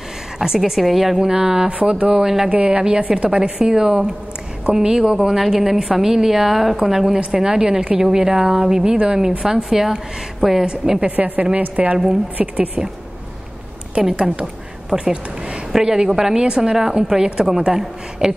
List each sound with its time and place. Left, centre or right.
0.4 s a woman's voice: centre
1.3 s a woman's voice: right
1.7 s a woman's voice: right
2.0 s a woman's voice: centre
2.5 s a woman's voice: right
8.9 s a woman's voice: right
10.6 s a woman's voice: right
14.0 s a woman's voice: right